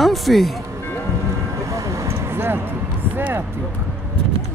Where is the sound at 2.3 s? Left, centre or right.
Right.